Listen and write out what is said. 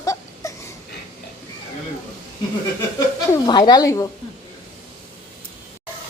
Viral হইব।